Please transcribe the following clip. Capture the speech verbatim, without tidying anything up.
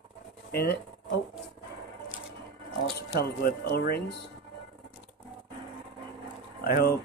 in it. Oh, also comes with O-rings. I hope.